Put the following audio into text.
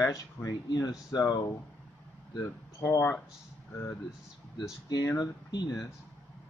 Vagicaine, so the parts, the skin of the penis.